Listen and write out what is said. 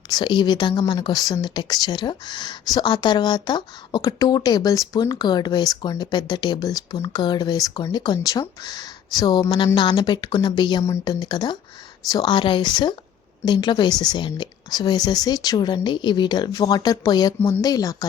So ఈ విధంగా మనకు వస్తుంది టెక్స్చర్. సో ఆ తర్వాత ఒక 2 table spoon curd వేసుకోండి, పెద్ద table spoon curd వేసుకోండి కొంచెం. సో మనం నానబెట్టుకున్న బియ్యం ఉంటుంది కదా, సో ఆ రైస్ దీంట్లో వేసేసేయండి. సో వేసేసి చూడండి, ఈ వీడియో వాటర్ పోయకముందే ఇలా.